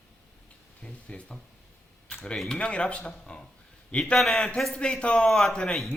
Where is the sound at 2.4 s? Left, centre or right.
Centre.